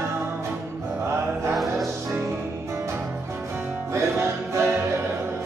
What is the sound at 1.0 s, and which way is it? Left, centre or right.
Music, right.